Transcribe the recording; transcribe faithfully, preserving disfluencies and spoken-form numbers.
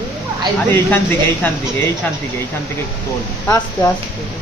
আরে এইখান থেকে, এইখান থেকে, এইখান থেকে, এইখান থেকে তোল। আস্তে আস্তে।